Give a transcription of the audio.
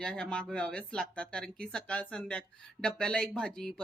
ह्या मागवाव्याच लागतात, कारण की सकाळ संध्याकाळ डब्याला एक भाजी.